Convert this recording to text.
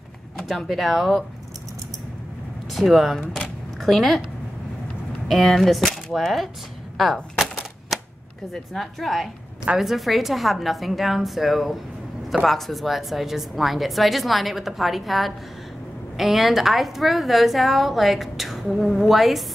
Dump it out to clean it. And this is wet. Oh, because it's not dry. I was afraid to have nothing down, so the box was wet, so I just lined it. So I just lined it with the potty pad. And I throw those out like twice.